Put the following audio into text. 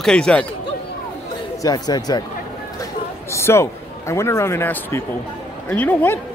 Okay, Zach. Zach. So, I went around and asked people, and you know what?